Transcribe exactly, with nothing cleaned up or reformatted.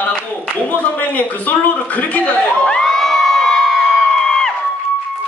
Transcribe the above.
잘하고 모모 선배님 그 솔로를 그렇게 잘해요.